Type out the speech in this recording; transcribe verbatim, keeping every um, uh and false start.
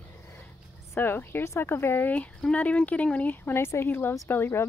So here's Huckleberry. I'm not even kidding when he when I say he loves belly rubs.